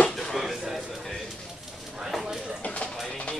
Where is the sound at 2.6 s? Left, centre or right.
Left.